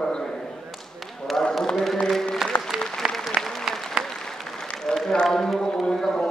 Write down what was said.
कर रहे हैं और आज मुझ जैसे ऐसे आदमियों को बोलने का।